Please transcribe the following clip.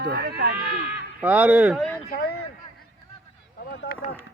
আরে।